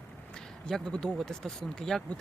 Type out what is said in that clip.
Як вибудовувати стосунки, як бути.